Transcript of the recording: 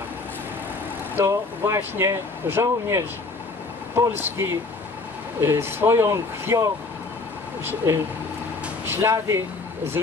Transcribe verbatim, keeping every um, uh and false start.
To właśnie żołnierz polski swoją krwią ślady.